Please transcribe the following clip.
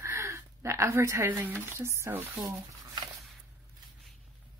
The advertising is just so cool.